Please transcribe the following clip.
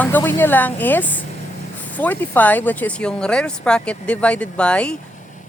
Ang gawin nyo lang is 45, which is yung rear sprocket, divided by